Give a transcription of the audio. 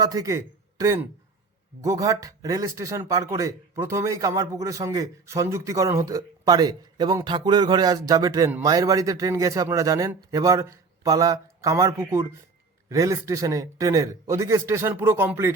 থেকে train Goghat rail station পার করে প্রথমেই কামারপুকুরের সঙ্গে সংযুক্তিকরণ হতে পারে এবং ঠাকুরের ঘরে আজ যাবে ট্রেন। মায়ের বাড়িতে ট্রেন গেছে আপনারা জানেন। এবার পালা কামারপুকুর রেল স্টেশনে ট্রেনের। ওদিকে স্টেশন পুরো কমপ্লিট।